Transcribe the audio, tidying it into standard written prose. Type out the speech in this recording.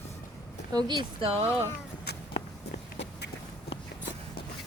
여기 있어.